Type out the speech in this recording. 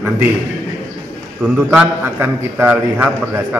Nanti tuntutan akan kita lihat berdasarkan.